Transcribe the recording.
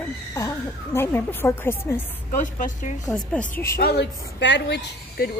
Nightmare Before Christmas. Ghostbusters. Ghostbusters shirt. Oh, looks Bad Witch, Good